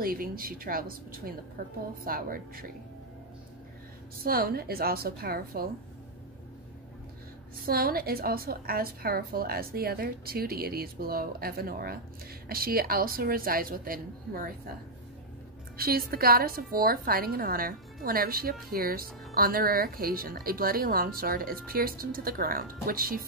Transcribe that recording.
Believing she travels between the purple flowered tree. Sloane is also powerful. Sloane is also as powerful as the other two deities below Evanora, as she also resides within Maritha. She is the goddess of war, fighting, and honor. Whenever she appears, on the rare occasion, a bloody longsword is pierced into the ground, which she